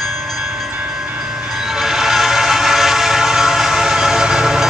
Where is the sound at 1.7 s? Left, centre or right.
Centre.